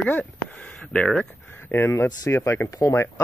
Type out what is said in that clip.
Forget Derek. And let's see if I can pull my